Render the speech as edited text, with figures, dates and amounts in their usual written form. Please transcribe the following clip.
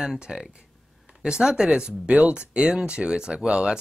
Take. It's not that it's built into, it's like, well, that's